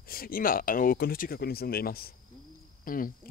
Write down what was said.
今、この近くに住んでいます。うん。